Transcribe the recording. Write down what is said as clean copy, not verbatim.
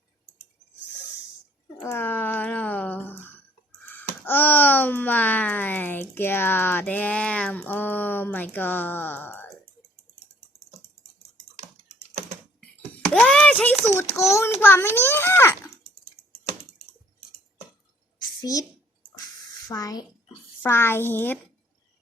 Oh no. Oh my god damn. Oh my god. เอ้ยใช้สูตรโกงดีกว่าไหมเนี่ย ฟิตไฟ fly head.